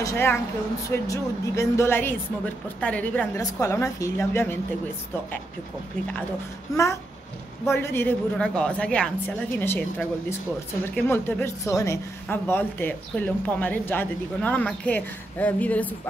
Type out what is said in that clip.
C'è anche un su e giù di pendolarismo per portare e riprendere a scuola una figlia, ovviamente questo è più complicato, ma voglio dire pure una cosa che anzi alla fine c'entra col discorso, perché molte persone a volte, quelle un po' amareggiate, dicono: ah, ma che vivere